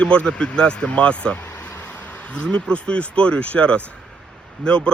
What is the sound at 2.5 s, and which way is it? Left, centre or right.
A man's voice, left.